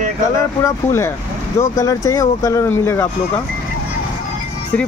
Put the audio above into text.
Colour पूरा full है, जो कलर चाहिए वो कलर में मिलेगा आप लोग का। सिर्फ।